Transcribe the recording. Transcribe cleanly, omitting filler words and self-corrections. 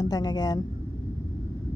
Thing again.